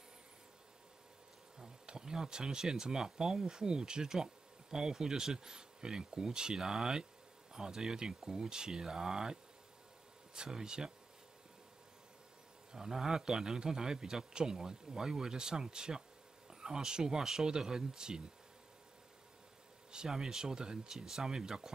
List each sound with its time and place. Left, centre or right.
1.6 s speech: centre
12.7 s speech: centre
19.9 s speech: centre